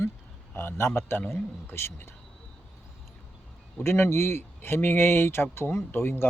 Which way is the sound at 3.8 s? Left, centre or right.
Left.